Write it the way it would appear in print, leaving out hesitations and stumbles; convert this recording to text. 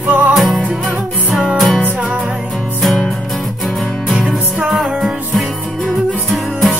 Fall down sometimes. Even the stars refuse to.